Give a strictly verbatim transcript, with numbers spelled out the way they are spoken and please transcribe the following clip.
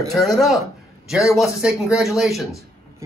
Turn it up. Jerry wants to say congratulations.